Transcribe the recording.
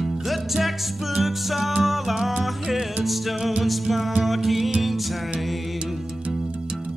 The textbooks all are headstones marking time.